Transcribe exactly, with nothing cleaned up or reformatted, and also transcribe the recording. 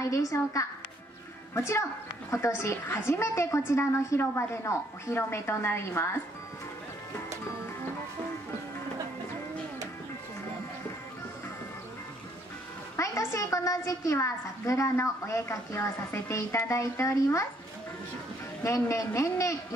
でしょうか。もちろん今年初めてこちらの広場でのお披露目となります。毎年この時期は桜のお絵描きをさせていただいております。年々年々。